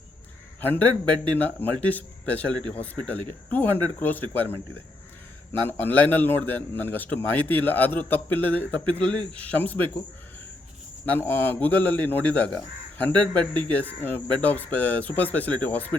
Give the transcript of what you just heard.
100 ಬೆಡ್ಡಿನ multi speciality ಹಾಸ್ಪಿಟಲಿಗೆ 200 crores requirement ಇದೆ. ನಾನು ಆನ್ಲೈನಲ್ಲಿ ನೋಡಿದೆ, ನನಗಷ್ಟು ಮಾಹಿತಿ ಇಲ್ಲ, ಆದರೂ ತಪ್ಪಿಲ್ಲದೆ ತಪ್ಪಿದ್ರಲ್ಲಿ ಕ್ಷಮಿಸಬೇಕು. ನಾನು ಗೂಗಲಲ್ಲಿ ನೋಡಿದಾಗ 100 ಬೆಡ್ಡಿಗೆ bed of super speciality hospital.